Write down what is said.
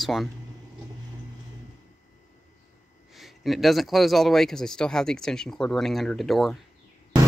One. And it doesn't close all the way because I still have the extension cord running under the door.